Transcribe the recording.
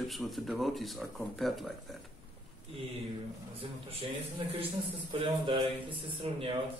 With the devotees are compared like that. И взаимоотношенията на Кришна с преданно отданите се сравняват.